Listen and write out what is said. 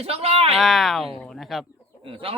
200 อ้าวนะครับ 200